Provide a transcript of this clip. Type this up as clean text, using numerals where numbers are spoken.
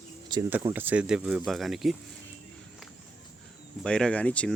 చింతకుంట సేద్యపు విభాగానికి బైరగాని చిన్న.